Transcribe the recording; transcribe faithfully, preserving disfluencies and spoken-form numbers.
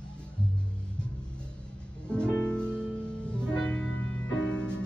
(no speech)